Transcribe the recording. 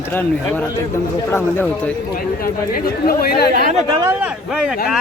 मित्रांनो, व्यवहार आता एकदम रोकडामध्ये होतोय.